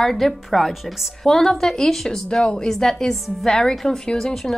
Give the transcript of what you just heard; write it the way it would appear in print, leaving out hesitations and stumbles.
The projects. One of the issues though is that it's very confusing to know.